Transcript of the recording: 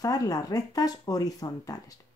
Las rectas horizontales.